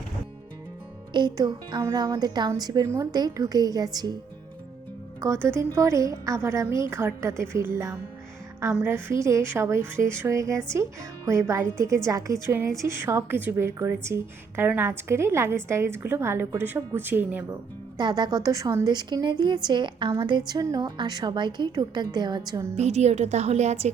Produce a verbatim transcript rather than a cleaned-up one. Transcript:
এই তো আমরা আমাদের টাউনশিপের মধ্যেই ঢুকেই গেছি। কতদিন পরে আবার আমি এই ঘরটাতে ফিরলাম। আমরা ফিরে সবাই ফ্রেশ হয়ে গেছি, হয়ে বাড়ি থেকে যা কিছু এনেছি সব কিছু বের করেছি, কারণ আজকের এই লাগেজ টাগেজগুলো ভালো করে সব গুছিয়েই নেব। দাদা কত সন্দেশ কিনে দিয়েছে আমাদের জন্য আর সবাইকেই টুকটাক দেওয়ার জন্য। ভিডিওটা তাহলে আজ।